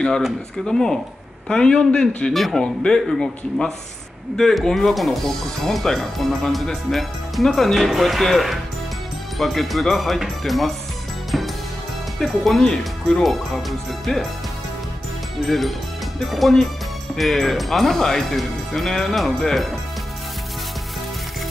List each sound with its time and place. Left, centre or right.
0.7 s speech: centre
1.5 s a man's voice: left
2.3 s speech: centre
2.6 s a man's voice: left; by 10.7 s centre
11.3 s music: centre
12.2 s speech: centre
13.2 s speech: centre
15.4 s speech: centre